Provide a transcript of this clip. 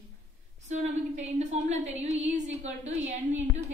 So நமக்கு இந்த formula தெரியும், E is equal to N into.